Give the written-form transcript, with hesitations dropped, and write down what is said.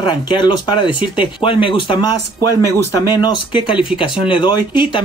Rankearlos para decirte cuál me gusta más, cuál me gusta menos, qué calificación le doy y también